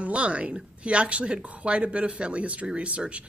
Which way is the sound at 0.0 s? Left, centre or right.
Right.